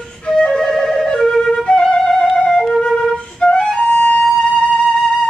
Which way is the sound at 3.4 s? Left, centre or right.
Centre.